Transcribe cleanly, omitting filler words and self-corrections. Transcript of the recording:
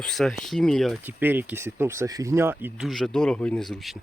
Все хімія, ті перекиси, то все фігня і дуже дорого і незручно.